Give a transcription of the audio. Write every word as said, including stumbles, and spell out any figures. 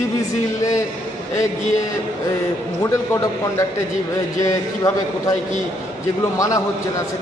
ভিজিলে গিয়ে model code of কন্ডাক্টে যে যে কীভাবে কোথায় কি যেগুলো মানা হচ্ছে না।